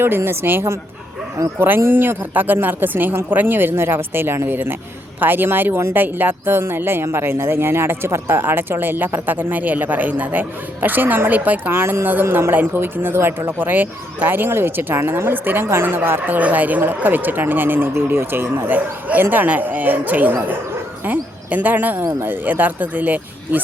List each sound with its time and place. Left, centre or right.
0.2 s speech: right
11.7 s speech: right